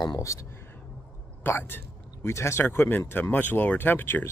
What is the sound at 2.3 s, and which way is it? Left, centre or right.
Speech, left.